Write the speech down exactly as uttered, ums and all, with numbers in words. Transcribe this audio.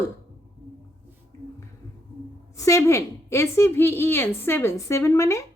Seven, S E V E N, seven, seven মানে।